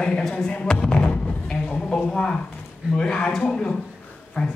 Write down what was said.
Đây, em cho anh xem luôn. Em có một bông hoa mới hái trộm được. Phải.